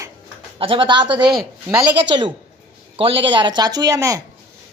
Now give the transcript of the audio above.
अच्छा बता तो दे, मैं लेके चलूँ? कौन लेके जा रहा, चाचू या मैं?